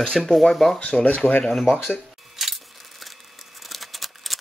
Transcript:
A simple white box, so let's go ahead and unbox it.